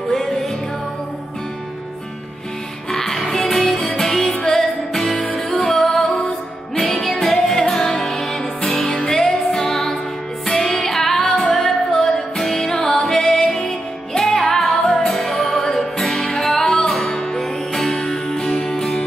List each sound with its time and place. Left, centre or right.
0.1 s music: centre
2.9 s music: centre
17.0 s music: centre
17.9 s music: centre